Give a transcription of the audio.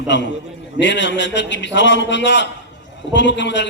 నేను మీ అందరికీ మీ సభాముఖంగా ఉప ముఖ్యమంత్రి.